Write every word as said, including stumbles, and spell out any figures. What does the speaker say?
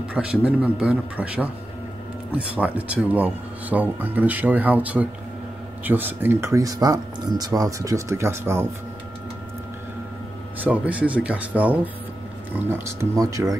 Pressure, minimum burner pressure is slightly too low, so I'm going to show you how to just increase that and to how to adjust the gas valve. So this is a gas valve, and that's the modular.